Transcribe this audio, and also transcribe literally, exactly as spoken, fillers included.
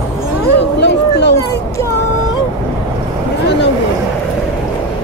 Close, close. This one no good.